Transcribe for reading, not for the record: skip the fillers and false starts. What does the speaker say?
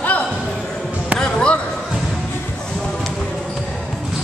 Oh. Yeah, the runner.